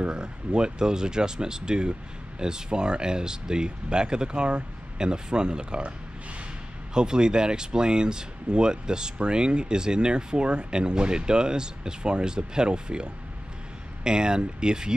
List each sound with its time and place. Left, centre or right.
0.0 s speech: centre